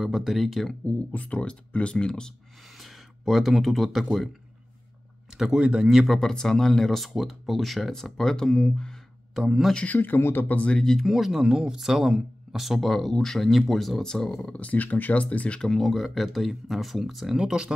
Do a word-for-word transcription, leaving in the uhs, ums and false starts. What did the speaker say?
Батарейки у устройств, плюс-минус. Поэтому тут вот такой, такой, да, непропорциональный расход получается. Поэтому там на чуть-чуть кому-то подзарядить можно, но в целом особо лучше не пользоваться слишком часто и слишком много этой функцией. Но то, что